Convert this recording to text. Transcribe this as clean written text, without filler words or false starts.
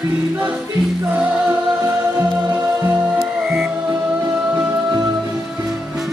Kinos.